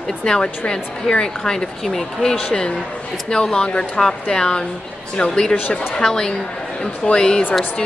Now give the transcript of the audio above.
It's now a transparent kind of communication. It's no longer top-down, leadership telling employees or students.